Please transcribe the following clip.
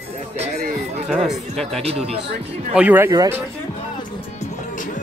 That's daddy. Yes, got daddy duties. Oh, you're right, you're right.